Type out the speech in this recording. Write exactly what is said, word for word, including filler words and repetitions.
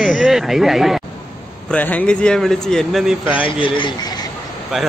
Prank ചെയ്യാൻ വിളിച്ച് എന്നെ നീ പ്രാങ്ക് ചെയ്യലേടി.